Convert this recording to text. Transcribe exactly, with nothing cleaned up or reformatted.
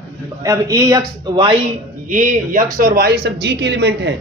अब ए x Y, ए x और Y सब जी के एलिमेंट हैं।